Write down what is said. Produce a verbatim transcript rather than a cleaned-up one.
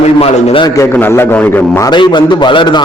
மாலைங்க தான் கேட்க நல்லா கவனிக்கணும். மறை வந்து வளருதான்.